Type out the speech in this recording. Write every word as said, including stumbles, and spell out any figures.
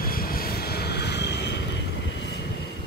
(no speech)